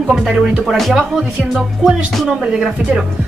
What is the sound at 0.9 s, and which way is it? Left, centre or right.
Speech, centre.